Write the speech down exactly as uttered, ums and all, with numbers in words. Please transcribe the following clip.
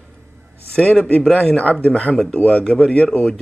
Saynab Ibraahim Cabdi Maxamed waa gabar yar oo.